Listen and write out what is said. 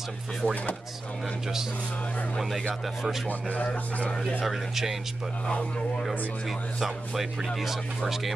Them for 40 minutes, and then just when they got that first one, everything changed. But we thought we played pretty decent the first game.